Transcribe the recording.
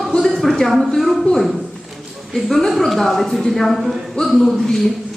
Ходить з протягнутою рукою. Якби ми продали цю ділянку, одну, дві.